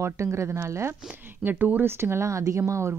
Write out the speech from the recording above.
ஸ்பாட்டுங்கிறதுனால இங்கே டூரிஸ்ட்டுங்கெல்லாம் அதிகமாக வருவாங்க.